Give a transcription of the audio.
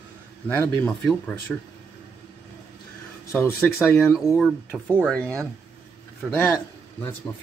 And that'll be my fuel pressure. So 6 AN orb to 4 AN. For that, that's my